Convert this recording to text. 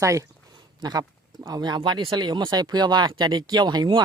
ส่นะครับ เอาหญ้าหวานอิสราเอลมาใส่เพื่อว่าจะได้เกี่ยวให้งัว